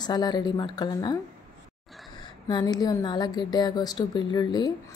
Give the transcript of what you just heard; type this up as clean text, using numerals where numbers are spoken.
Masala ready ಮಾಡ್ಕೊಳ್ಳೋಣ. ನಾನಿಲ್ಲಿ ಒಂದು 4 ಗೆಡ್ಡೆ ಆಗುವಷ್ಟು ಬೆಳ್ಳುಳ್ಳಿ,